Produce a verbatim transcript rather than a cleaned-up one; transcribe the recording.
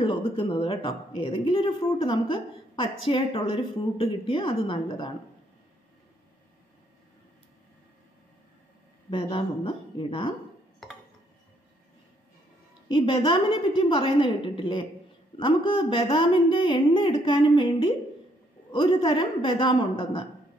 ഒതുക്കുന്നത് കേട്ടോ. ഏതെങ്കിലും ഒരു ഫ്രൂട്ട്, നമുക്ക് പച്ചയായിട്ടുള്ളൊരു ഫ്രൂട്ട് കിട്ടിയാൽ അത് നല്ലതാണ്. ബദാം ഒന്ന് ഇടാം. ഈ ബദാമിനെ പറ്റിയും പറയുന്നത് കേട്ടിട്ടില്ലേ? നമുക്ക് ബദാമിന്റെ എണ്ണ എടുക്കാനും വേണ്ടി ഒരു തരം ബദാമുണ്ടെന്ന്.